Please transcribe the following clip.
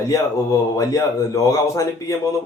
വലിയ വലിയ ലോകം അവസാനിപ്പിക്കാൻ പോകുന്ന.